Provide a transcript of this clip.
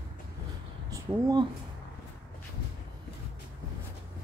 Så.